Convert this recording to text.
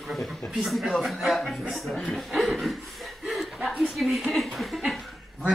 Pislik olsun diye yapmayacağız. Yapmış gibi.